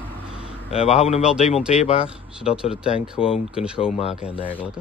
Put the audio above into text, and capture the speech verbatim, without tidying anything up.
Uh, we houden hem wel demonteerbaar, zodat we de tank gewoon kunnen schoonmaken en dergelijke.